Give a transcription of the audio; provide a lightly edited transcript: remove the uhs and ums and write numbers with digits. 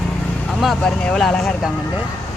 அம்மா பாருங்கள் எவ்வளோ அழகாக இருக்காங்கண்டு.